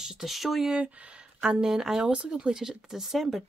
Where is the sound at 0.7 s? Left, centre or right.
Right; by 3.4 s centre.